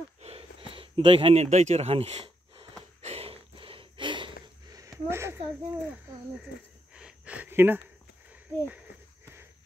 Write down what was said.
दही खाने, दही चिउरा खाने। म त सक्दिनँ खानु चाहिँ। किन? पेट।